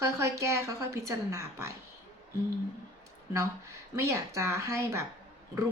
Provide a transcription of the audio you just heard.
ค่อยๆแก้ค่อยๆพิจารณาไป เนาะไม่อยากจะให้แบบ